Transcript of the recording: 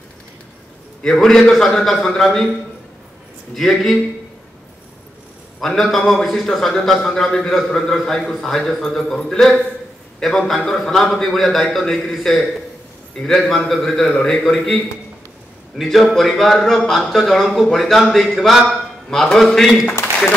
ଏଭଳି ଏକ ସ୍ୱାଧୀନତା ସଂଗ୍ରାମୀ, ଯିଏକି ଅନ୍ୟତମ ବିଶିଷ୍ଟ ସ୍ୱାଧୀନତା ସଂଗ୍ରାମୀ ବୀର ସୁରେନ୍ଦ୍ର ସାଇଙ୍କୁ ସାହାଯ୍ୟ ସହଯୋଗ କରୁଥିଲେ ଏବଂ ତାଙ୍କର ସେନାପତି ଭଳିଆ ଦାୟିତ୍ୱ ନେଇକରି ସେ ଇଂରେଜମାନଙ୍କ ବିରୁଦ୍ଧରେ ଲଢ଼େଇ କରିକି ନିଜ ପରିବାରର 5 ଜଣଙ୍କୁ ବଳିଦାନ ଦେଇଥିବା ମାଧବ ସିଂ। ସେ।